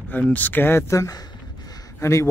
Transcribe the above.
and scared them, and he